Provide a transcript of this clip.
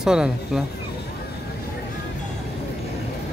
Sola la.